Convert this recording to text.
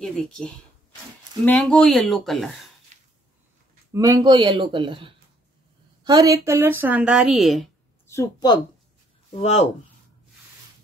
ये देखिए mango yellow colour, mango yellow colour, हर एक कलर शानदार ही है, सुपर्ब, वाओ।